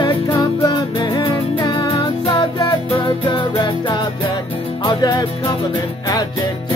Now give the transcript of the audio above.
Complement, noun, subject, verb, direct object, object, complement, adjective.